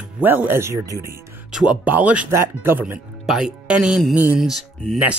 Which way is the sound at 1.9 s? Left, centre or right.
Centre.